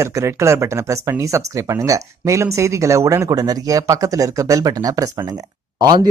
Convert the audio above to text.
இருக்க red colour பட்டனை press பண்ணி சப்ஸ்கிரைப் பண்ணுங்க. மேலும் செய்திகளை உடனுக்குடன் அறிய பக்கத்துல இருக்க பெல் பட்டனை பிரஸ் பண்ணுங்க. ஆந்திர.